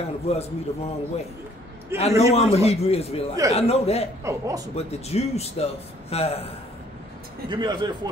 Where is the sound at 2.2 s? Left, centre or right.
Left.